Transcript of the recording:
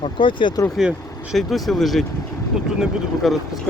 Акація трохи ще й досі лежить. Ну тут не буду поки розпускати.